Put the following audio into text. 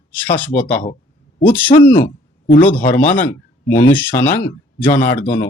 শাশ্বতঃ উৎসন্ন কুলধর্মানাং মনুষ্যানাং Janardan.